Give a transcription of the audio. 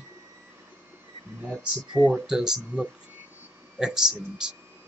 And that support doesn't look excellent.